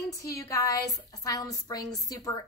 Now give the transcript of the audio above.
To you guys, Siloam Springs super